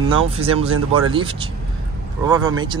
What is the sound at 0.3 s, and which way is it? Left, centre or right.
Speech, centre.